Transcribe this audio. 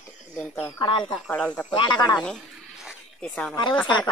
దీంతో కొడవలతో కొడవలతో కొట్టుకొని తీసాము.